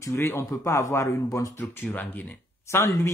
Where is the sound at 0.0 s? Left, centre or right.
Left.